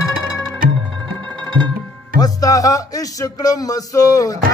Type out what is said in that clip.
وستا عشق کړم سودا.